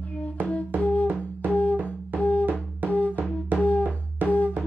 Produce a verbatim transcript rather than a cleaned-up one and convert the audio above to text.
(no speech)